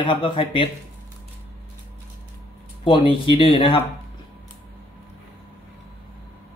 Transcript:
นะครับ ก็ไข่เป็ด พวกนี้ขี้ดื้อนะครับ